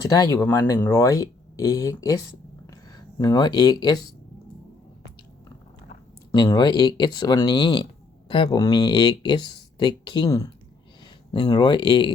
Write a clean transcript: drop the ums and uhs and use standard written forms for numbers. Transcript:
จะได้อยู่ประมาณ 100 AXS 100 AXS 100 AXS วันนี้ถ้าผมมี AXS staking 100